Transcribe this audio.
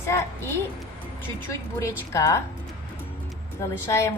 І чуть-чуть бурячка. Залишаємо.